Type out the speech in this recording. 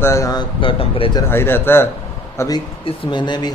है, यहाँ का टेम्परेचर हाई रहता है। अभी इस महीने भी।